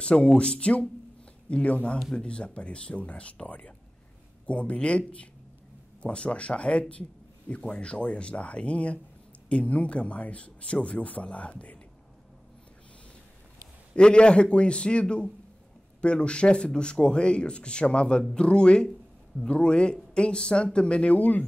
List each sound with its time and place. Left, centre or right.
0.0 s speech: left
13.9 s speech: left